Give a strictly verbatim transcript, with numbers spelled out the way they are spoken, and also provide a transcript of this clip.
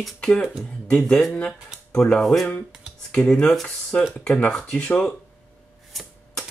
Deden, Polarum, Skelenox, Canarticho.